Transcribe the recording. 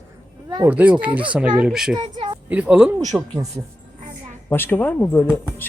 Orada yok Elif sana göre bir şey. Elif, alalım mı Shopkins'i? Evet. Başka var mı böyle?